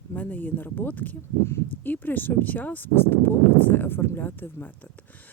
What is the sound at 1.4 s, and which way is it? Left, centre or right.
Speech, left.